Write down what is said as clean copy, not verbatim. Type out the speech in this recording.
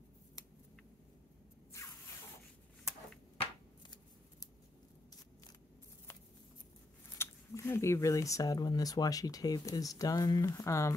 I'm gonna be really sad when this washi tape is done.